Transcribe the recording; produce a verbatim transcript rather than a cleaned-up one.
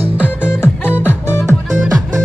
(no speech)